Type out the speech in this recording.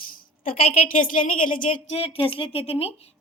तर काही काही ठेचले नाही गेले, जे जे ठेचले ते ते मी.